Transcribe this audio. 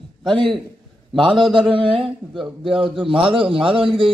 కానీ మాధవ ధర్మమే మాధవునికి.